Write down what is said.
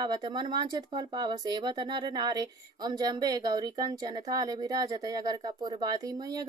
मन वांछित फल पाव सेवत नर नारे। ओम जम्बे गौरी कंचन थाल विराजत अगर कपूर बाती मैया।